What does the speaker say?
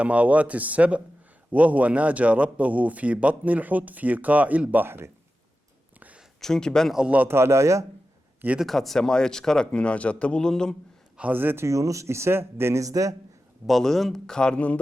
Semavati seb' ve huve naca rabbehu fi batnil hut fi ka'il bahri. Çünkü ben Allah Teala'ya 7 kat semaya çıkarak münacatta bulundum. Hazreti Yunus ise denizde balığın karnında.